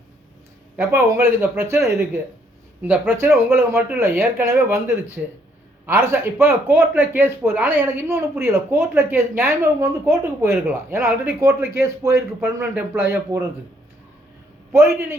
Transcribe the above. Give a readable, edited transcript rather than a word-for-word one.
எப்போ உங்களுக்கு இந்த பிரச்சனை இருக்குது, இந்த பிரச்சனை உங்களுக்கு மட்டும் இல்லை, ஏற்கனவே வந்துருச்சு. இப்போ கோர்ட்டில் கேஸ் போகுது. ஆனால் எனக்கு இன்னொன்று புரியலை, கோர்ட்டில் கேஸ் நியாயமாக இவங்க வந்து கோர்ட்டுக்கு போயிருக்கலாம். ஏன்னா ஆல்ரெடி கோர்ட்டில் கேஸ் போயிருக்கு, பர்மனெண்ட் எம்ப்ளாயாக போகிறதுக்கு போயிட்டு.